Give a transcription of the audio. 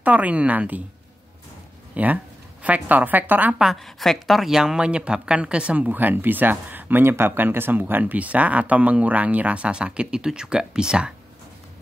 Vektor ini nanti. Ya. Vektor apa? Vektor yang menyebabkan kesembuhan, bisa menyebabkan kesembuhan bisa, atau mengurangi rasa sakit itu juga bisa.